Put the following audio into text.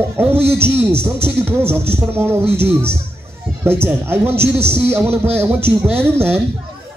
Over your jeans. Don't take your clothes off, just put them on over your jeans. Right then, I want you to see, I want you wearing them.